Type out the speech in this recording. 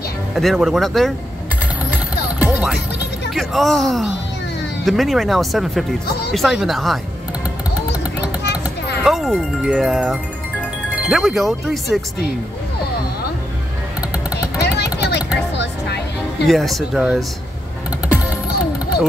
And then it would have went up there? Oh my god. Oh. The mini right now is 750. It's not even that high. Oh, the green cash stack. Oh, yeah. There we go, 360. Cool. Okay, that reminds me of like Ursula's Trident. Yes, it does. Whoa, whoa.